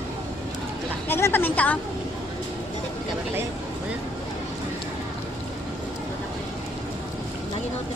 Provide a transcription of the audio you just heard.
Lagi man paminta, oh.